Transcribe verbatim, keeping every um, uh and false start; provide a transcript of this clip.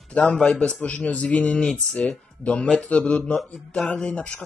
Tramwaj bezpośrednio z Winnicy do metro Bródno i dalej na przykład.